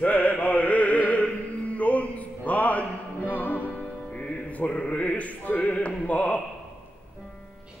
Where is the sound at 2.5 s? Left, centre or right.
Left.